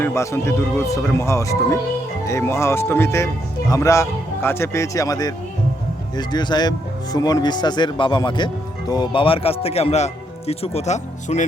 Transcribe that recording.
বাসন্তী দুর্গোৎসবের মহা অষ্টমী। এই মহা অষ্টমীতে আমরা কাছে পেয়েছি আমাদের এসডিও সাহেব সুমন বিশ্বাসের বাবা মাকে। তো বাবার কাছ থেকে আমরা কিছু কথা শুনে।